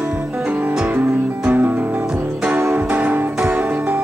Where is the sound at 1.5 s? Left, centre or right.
Right.